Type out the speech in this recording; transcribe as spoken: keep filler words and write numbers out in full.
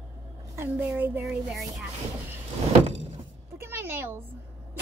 I'm very, very, very happy. Look at my nails.